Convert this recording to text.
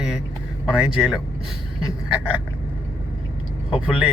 మనం ఏం చేయలేం. హోప్ఫుల్లీ.